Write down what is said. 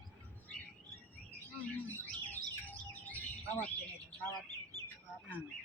বাবার।